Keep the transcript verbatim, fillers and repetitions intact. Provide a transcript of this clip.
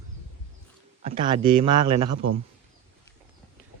อากาศดีมากเลยนะครับผม